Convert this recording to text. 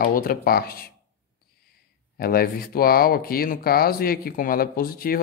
A outra parte. Ela é virtual aqui no caso, e aqui como ela é positiva,